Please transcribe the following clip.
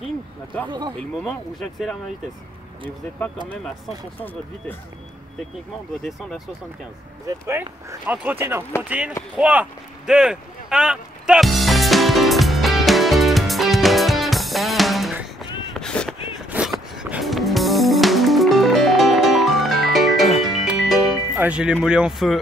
D'accord? Et le moment où j'accélère ma vitesse. Mais vous n'êtes pas quand même à 100% de votre vitesse. Techniquement, on doit descendre à 75. Vous êtes prêts? En trottinant, trottine, 3, 2, 1, top! Ah, j'ai les mollets en feu.